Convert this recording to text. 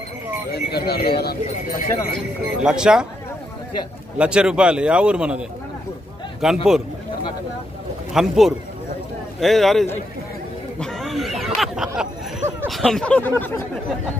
1,00,000 రూపాయలు. యా ఊరు మనది? గన్పూర్, హన్పూర్. ఏ అరే.